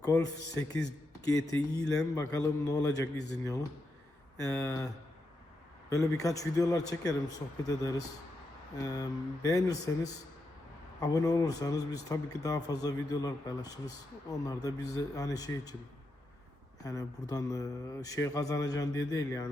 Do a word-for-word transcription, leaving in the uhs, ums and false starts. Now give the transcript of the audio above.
Golf sekiz G T I ile bakalım ne olacak izin yolu. Ee, böyle birkaç videolar çekerim, sohbet ederiz. Ee, beğenirseniz, abone olursanız biz tabii ki daha fazla videolar paylaşırız. Onlar da bize hani şey için, yani buradan şey kazanacağım diye değil yani.